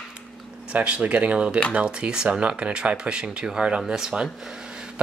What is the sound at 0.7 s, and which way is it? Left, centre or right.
Speech, right.